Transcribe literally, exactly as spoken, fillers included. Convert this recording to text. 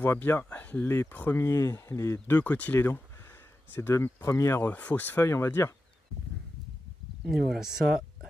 On voit bien les premiers, les deux cotylédons, ces deux premières fausses feuilles, on va dire. Et voilà, ça,